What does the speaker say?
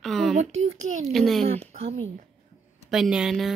What do you get in and then map coming? Banana.